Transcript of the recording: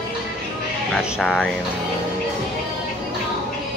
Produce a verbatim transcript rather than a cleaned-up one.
Ashine.